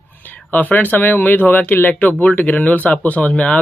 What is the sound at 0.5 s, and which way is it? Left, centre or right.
Speech, left.